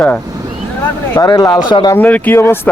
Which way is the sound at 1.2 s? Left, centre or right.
Left.